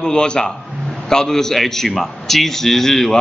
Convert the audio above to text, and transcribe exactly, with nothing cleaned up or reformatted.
度多少？高度就是 h 嘛，基值是我要。